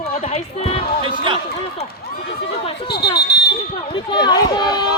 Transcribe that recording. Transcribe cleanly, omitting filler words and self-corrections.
나이스. 시작. 살렸어, 살렸어. 수준, 수준 거야, 수준 거야, 수준 거야. 우리 거야, 아이고.